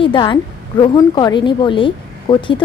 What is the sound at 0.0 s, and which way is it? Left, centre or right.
A woman's voice, centre.